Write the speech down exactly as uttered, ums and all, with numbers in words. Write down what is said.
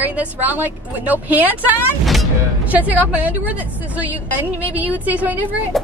Wearing this around like with no pants on? Yeah. Should I take off my underwear that, so you and maybe you would say something different?